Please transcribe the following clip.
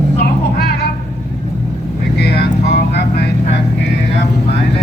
265 ครับ ลิเกอ่างทองครับใน track A ครับหมายเล